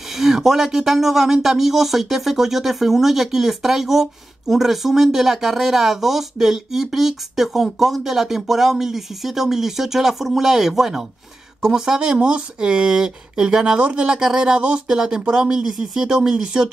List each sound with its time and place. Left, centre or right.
0.1 s speech: centre